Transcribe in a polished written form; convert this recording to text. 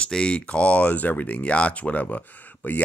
Estate, cars, everything, yachts, whatever. But